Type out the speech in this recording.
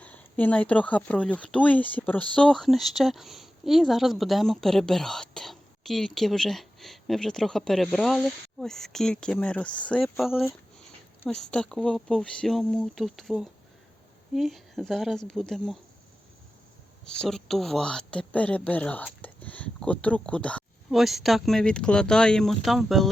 І най трохи пролюфтується, просохне ще. І зараз будемо перебирати. Скільки вже, ми вже трохи перебрали. Ось скільки ми розсипали. Ось так во по всьому тут во. І зараз будемо сортувати, перебирати. Котру куди. Ось так ми відкладаємо, там велике.